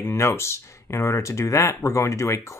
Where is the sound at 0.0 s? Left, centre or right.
Left.